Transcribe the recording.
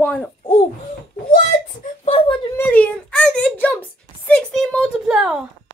One. Oh, what? 500 million and it jumps 16 multiplier.